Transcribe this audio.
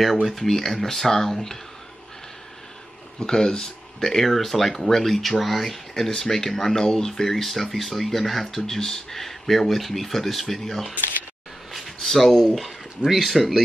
Bear with me and the sound, because the air is like really dry and it's making my nose very stuffy, so you're gonna have to just bear with me for this video. So recently